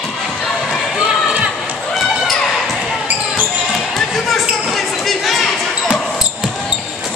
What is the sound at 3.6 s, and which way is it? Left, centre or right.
Basketball bounce, centre.